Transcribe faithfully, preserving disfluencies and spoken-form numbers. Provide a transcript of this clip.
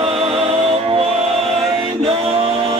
Why not?